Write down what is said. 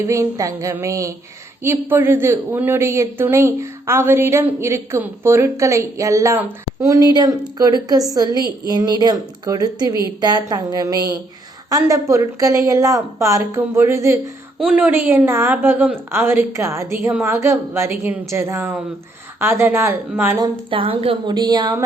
தங்கமே. இப்பொழுது உன்னுடைய துணை அவரிடம் இருக்கும் பொருட்களை எல்லாம் உன்னிடம் கொடுக்க சொல்லி என்னிடம் கொடுத்து விட்டார் தங்கமே. அந்த பொருட்களையெல்லாம் பார்க்கும் பொழுது உன்னுடைய ஞாபகம் அவருக்கு அதிகமாக வருகின்றதாம். அதனால் மனம் தாங்க முடியாமல்.